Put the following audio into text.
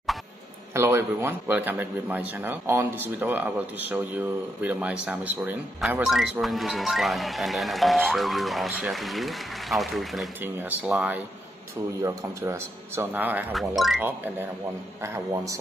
Hello everyone, welcome back with my channel. On this video, I will to show you with my some experience. I have some experience using slide, and then I want to show you or share to you how to connecting a slide to your computer. So now I have one laptop and then I have one.